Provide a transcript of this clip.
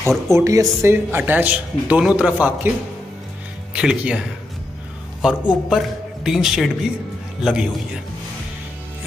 और OTS से attach दोनों तरफ आपके खिड़कियां हैं और ऊपर टीन शेड भी लगी हुई है।